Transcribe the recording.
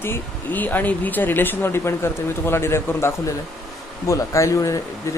ती ई आणि व्हीच्या रिलेशनवर डिपेंड करते. मी तुम्हाला डिराईव्ह करून दाखवलेलं आहे. बोला, काय लिहू?